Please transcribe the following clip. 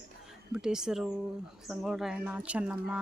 ಬ್ರಿಟಿಷರು, ಸಂಗೊಳ್ಳಿ ರಾಯಣ್ಣ, ಚೆನ್ನಮ್ಮ.